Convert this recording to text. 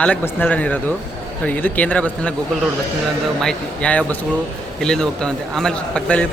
ನಾಲ್ಕು ಬಸ್ ನಿಲ್ದಾಣ ಇರೋದು ನೋಡಿ. ಇದು ಕೇಂದ್ರ ಬಸ್ ನಿಲ್ದಾಣ, ಗೋಕುಲ್ ರೋಡ್ ಬಸ್ ನಿಲ್ದಾಣದ ಮಾಹಿತಿ, ಯಾವ ಬಸ್ಗಳು ಎಲ್ಲಿಂದ ಹೋಗ್ತಾವಂತೆ. ಆಮೇಲೆ ಪಕ್ಕದಲ್ಲಿ.